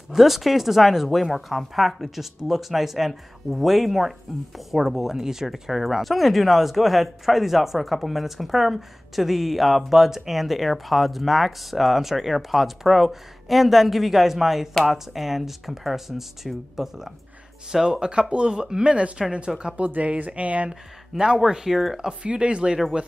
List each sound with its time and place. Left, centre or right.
0.1 s speech: centre; by 19.7 s right
19.8 s speech: right
21.4 s speech: centre
22.2 s speech: right